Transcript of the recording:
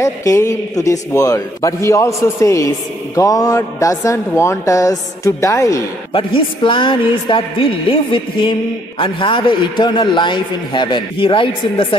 Came to this world. But he also says God doesn't want us to die. But his plan is that we live with him and have an eternal life in heaven. He writes in the